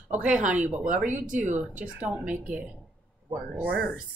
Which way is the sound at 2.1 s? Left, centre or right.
Right.